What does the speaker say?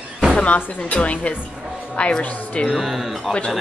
Tomas is enjoying his Irish stew, which